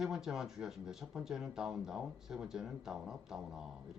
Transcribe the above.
세 번째만 주의하시면 돼요. 첫 번째는 down down, 세 번째는 down up down up.